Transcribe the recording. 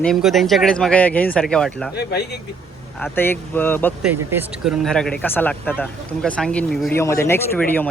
नेमकं त्यांच्याकडेच मागा घेईन सारख्या वाटला. आता एक बघतोय टेस्ट करून घराकडे कसा लागता आता तुमका सांगीन मी व्हिडिओमध्ये, नेक्स्ट व्हिडिओमध्ये.